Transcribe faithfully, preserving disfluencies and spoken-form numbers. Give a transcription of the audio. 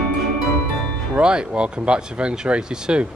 Right, welcome back to Venture eighty-two.